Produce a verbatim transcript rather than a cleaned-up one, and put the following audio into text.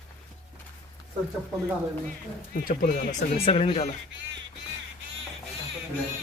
Sir, चप्पल घालायला. चप्पल घाला, सगळे सगळ्यांनी घाला.